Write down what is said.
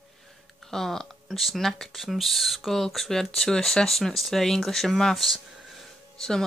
Oh, I'm just knackered from school because we had two assessments today, English and maths. So I'm